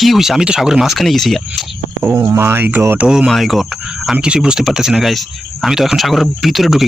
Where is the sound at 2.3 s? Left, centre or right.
Right.